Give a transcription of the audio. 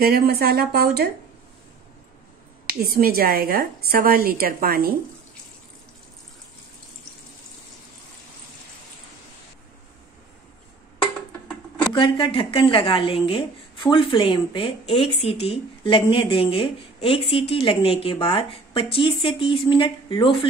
गरम मसाला पाउडर। इसमें जाएगा 1.25 लीटर पानी। कुकर का ढक्कन लगा लेंगे। फुल फ्लेम पे एक सीटी लगने देंगे। एक सीटी लगने के बाद 25 से 30 minute low flame.